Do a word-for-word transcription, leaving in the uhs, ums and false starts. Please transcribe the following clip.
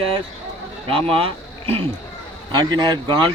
Rama, Anjaneya has gone.